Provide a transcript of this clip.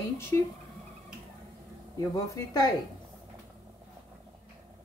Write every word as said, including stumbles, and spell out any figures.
E eu vou fritar eles.